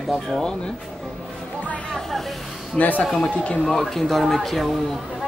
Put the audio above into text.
Da avó, né? Nessa cama aqui, quem dorme aqui é o